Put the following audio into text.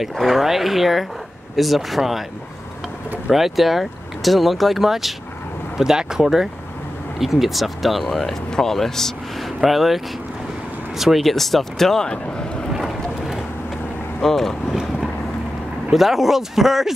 Right here is the prime. Right there, doesn't look like much, but that quarter, you can get stuff done on it, I promise. Right, Luke? That's where you get the stuff done. Was that a world first?